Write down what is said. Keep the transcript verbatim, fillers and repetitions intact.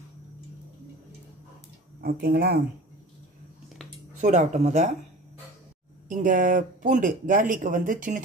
ஓகேங்களா? சூடாகட்டும் முத. இங்கே பூண்டு கார்லிக்கு வந்து சின்ன.